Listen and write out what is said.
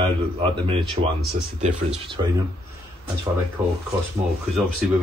Like the miniature ones, that's the difference between them. That's why they cost more, because obviously with